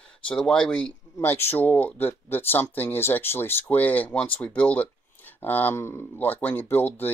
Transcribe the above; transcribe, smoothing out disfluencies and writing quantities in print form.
So the way we make sure that something is actually square once we build it, like when you build